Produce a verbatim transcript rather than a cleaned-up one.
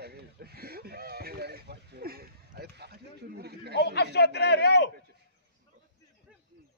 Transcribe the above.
وقفتوا الدراري.